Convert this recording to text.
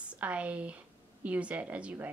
I use it, as you guys